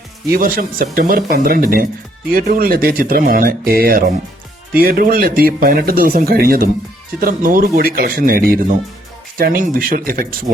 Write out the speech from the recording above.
ഈ വർഷം സെപ്റ്റംബർ 12-ന് തിയേറ്ററുകളിലെത്തിയ ചിത്രമാണ് ARM. തിയേറ്ററുകളിലെത്തി 18 ദിവസം കഴിഞ്ഞതും ചിത്രം 100 കോടി കളക്ഷൻ നേടിയിരുന്നു. Stunning visual effects.